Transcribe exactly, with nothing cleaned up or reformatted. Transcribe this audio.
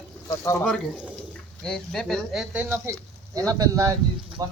ખબર કે? એ બે પેલ એ તે નથી, એના પહેલા.